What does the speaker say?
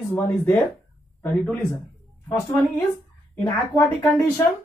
One is there, ready to listen. First one is in aquatic condition.